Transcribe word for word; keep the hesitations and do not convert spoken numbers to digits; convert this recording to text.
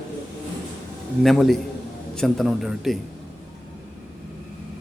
నెమలి చెంతన ఉన్నటువంటి.